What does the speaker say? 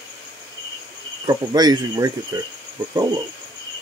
A couple of days you can make it to Bacolod.